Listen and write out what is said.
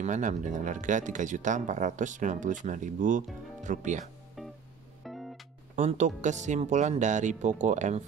56 dengan harga Rp3.499.000. Untuk kesimpulan dari Poco M4